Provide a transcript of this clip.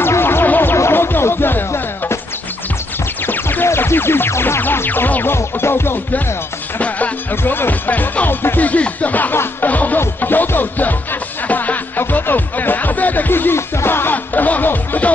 Go, go down. I said the kiki, the ha ha, the ho ho, go go down. Oh, the kiki, the ha ha, the ho ho, go go down. I said the kiki, the ha ha, the ho ho, go.